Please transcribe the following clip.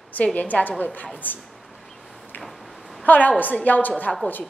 所以人家就会排挤。后来我是要求他过去。